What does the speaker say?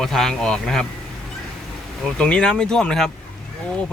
ทางออกนะครับ โอ้ตรงนี้น้ำไม่ท่วมนะครับ โอ้